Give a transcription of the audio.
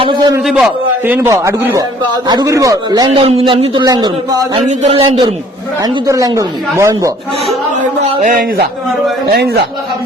তুই ব, তুই ব, আডু করিব, আডু করিব, ল্যাং ধরমু কিন্তু আমি তোর ল্যাং ধরমু, আমি কিন্তু তোর ল্যাং ধরমু, আমি কিন্তু তোর ল্যাং ধরমু। বল ব, এই যা, এই যা।